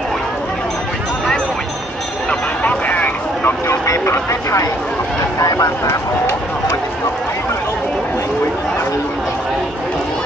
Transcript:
1 តែ1 សាប៊ូបោកអាវនាំចូលពីប្រទេសថៃតែបានស្អាតល្អ។